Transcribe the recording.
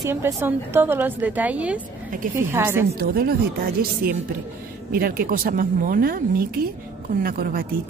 Siempre son todos los detalles. Hay que fijarse en todos los detalles siempre. Mirad qué cosa más mona, Mickey, con una corbatita.